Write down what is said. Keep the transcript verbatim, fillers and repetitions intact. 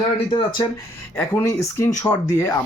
যারা নিতে যাচ্ছেন, এখনই স্ক্রিনশট দিয়ে।